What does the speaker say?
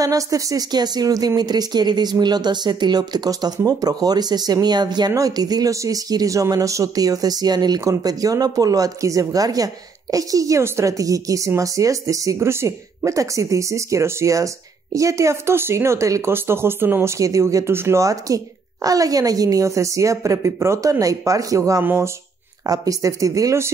Μετανάστευσης και Ασύλου Δημήτρης Καιρίδης, μιλώντας σε τηλεοπτικό σταθμό, προχώρησε σε μια αδιανόητη δήλωση, ισχυριζόμενος ότι η υιοθεσία ανηλίκων παιδιών από ΛΟΑΤΚΙ ζευγάρια έχει γεωστρατηγική σημασία στη σύγκρουση μεταξύ Δύσης και Ρωσίας. Γιατί αυτός είναι ο τελικός στόχος του νομοσχεδίου για τους ΛΟΑΤΚΙ, αλλά για να γίνει υιοθεσία πρέπει πρώτα να υπάρχει ο γάμος. Απίστευτη δήλωση.